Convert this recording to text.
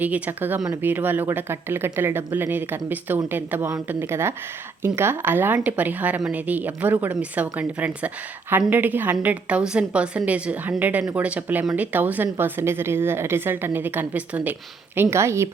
చక్కగా మన బీరువాలో కూడా కట్టలు కట్టల డబ్బులు అనేది కనిపిస్తూ ఉంటే ఎంత బాగుంటుంది కదా. ఇంకా అలాంటి పరిహారం అనేది ఎవ్వరూ కూడా మిస్ అవ్వకండి ఫ్రెండ్స్. 100కి 100,000%, 100 అని కూడా చెప్పలేమండి, 1000% రిజల్ట్ అనేది కనిపిస్తుంది. ఇంకా ఈ